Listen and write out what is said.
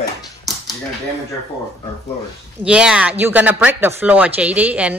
You're gonna damage our floors. Yeah, you're gonna break the floor, JD, and.